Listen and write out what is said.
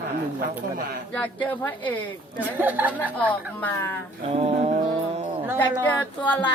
มุมก่อนผมก็ได้ อยากเจอพระเอกแต่พระเอกก็ไม่ออกมา อ๋อ อยากเจอตัวร้าย